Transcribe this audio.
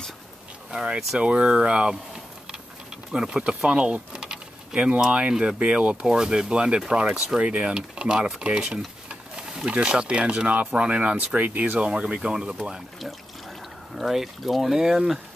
All right, so we're going to put the funnel in line to be able to pour the blended product straight in modification. We just shut the engine off, running on straight diesel, and we're going to be going to the blend. Yep. All right, going in.